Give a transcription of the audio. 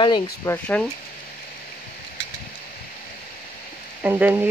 Expression. And then